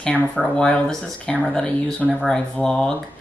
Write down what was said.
Camera for a while. This is a camera that I use whenever I vlog.